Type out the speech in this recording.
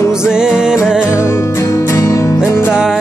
Losing end. And I.